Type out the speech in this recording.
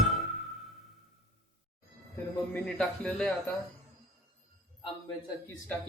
तर मम्मीने टाकलेलं आहे आता आंब्याचा किस टाकला.